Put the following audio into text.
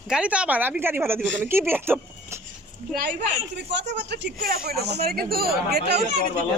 গাড়ি তো আমার, আমি গাড়ি ভাড়া দিব কেন? কি বেয়াদব ড্রাইভার, তুমি কথাবার্তা ঠিক করে বইলো, তোমার কিন্তু গেট আউট করে দিব।